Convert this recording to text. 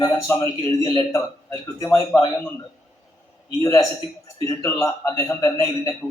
വിവേകാനന്ദ സ്വാമികൾക്ക് എഴുതിയ ലെറ്റർ, അതിൽ കൃത്യമായി പറയുന്നുണ്ട്, ഈ ഒരു അസറ്റിക് സ്പിരിറ്റുള്ള അദ്ദേഹം തന്നെ ഇതിന്റെ.